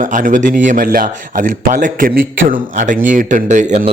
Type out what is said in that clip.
അനുവദനീയമല്ല. അതിൽ പല കെമിക്കലും അടങ്ങിയിട്ടുണ്ട്.